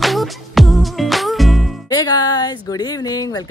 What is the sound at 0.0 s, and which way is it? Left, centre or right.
Music, centre.